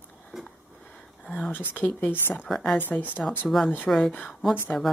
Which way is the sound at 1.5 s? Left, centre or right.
Left.